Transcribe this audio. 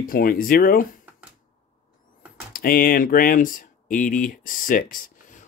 0 and grams 86.